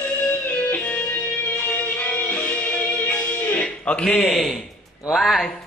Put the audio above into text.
Oke. Nih, live.